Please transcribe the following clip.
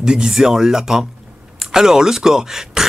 déguisé en lapin. Alors, le score,